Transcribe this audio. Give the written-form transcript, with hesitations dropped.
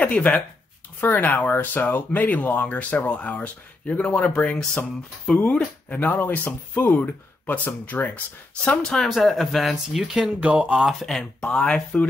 At the event for an hour or so, maybe longer, several hours, you're going to want to bring some food, and not only some food, but some drinks. Sometimes at events, you can go off and buy food.